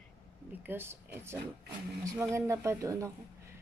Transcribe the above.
Because it's, ano, mas maganda pa doon ako.